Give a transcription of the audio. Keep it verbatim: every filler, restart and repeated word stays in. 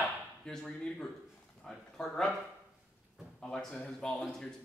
Here's where you need a group. I partner up. Alexa has volunteered to